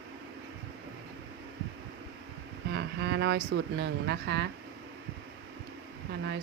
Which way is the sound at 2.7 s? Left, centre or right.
Right.